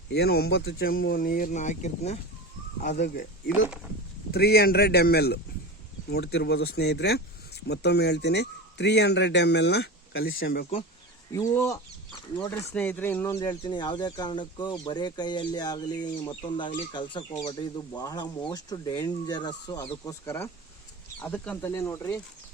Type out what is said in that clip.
ಏನು 9 ಚೆಂಬು ನೀರನ್ನ ಹಾಕಿರ್ತೀನಿ ಅದಕ್ಕೆ ಇದು 300 ml ನೋಡ್ತಿರ್ಬೋದು ಸ್ನೇಹಿತರೆ. ಮತ್ತೊಮ್ಮೆ ಹೇಳ್ತೀನಿ, 300 mlನ ಕಲಿಸ್ಕೊಬೇಕು. ಇವು ನೋಡ್ರಿ ಸ್ನೇಹಿತರೆ, ಇನ್ನೊಂದು ಹೇಳ್ತೀನಿ, ಯಾವುದೇ ಕಾರಣಕ್ಕೂ ಬರೇ ಕೈಯಲ್ಲಿ ಆಗಲಿ ಮತ್ತೊಂದಾಗಲಿ ಕಲ್ಸಕ್ಕೆ ಹೋಗ್ಬೇಡ್ರಿ. ಇದು ಬಹಳ ಮೋಸ್ಟ್ ಡೇಂಜರಸ್ಸು. ಅದಕ್ಕೋಸ್ಕರ ಅದಕ್ಕಂತಾನೆ ನೋಡ್ರಿ.